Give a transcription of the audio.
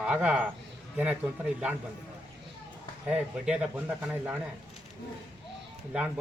ಆಗ ಏನಾಯ್ತು ಅಂತಾರೆ, ಇಲ್ಲಾಂಡ್ ಬಂದೆ. ಏ ಬಡ್ಡಿಯಾದ ಬಂದ ಕಣ, ಇಲ್ಲಾಣೆ ಇಲ್ಲಾಂಡ್.